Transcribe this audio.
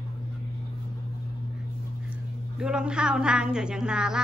ดูรองเท้านางจะยังน่ารัก